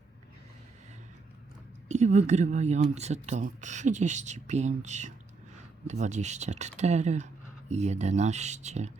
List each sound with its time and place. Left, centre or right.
1.9 s speech: right